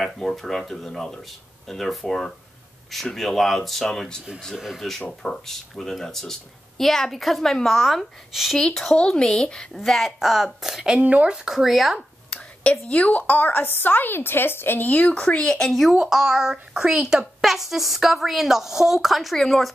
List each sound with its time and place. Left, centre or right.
0.0 s a woman's voice: centre
8.5 s speech: centre
9.8 s a woman's voice: centre
10.1 s a child's voice: centre
11.0 s speech: right
11.2 s a child's voice: centre
12.8 s a woman's voice: left
14.9 s speech: left
15.5 s a woman's voice: centre
16.0 s a child's voice: centre